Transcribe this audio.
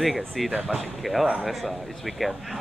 You can see that much in KL unless it's weekend.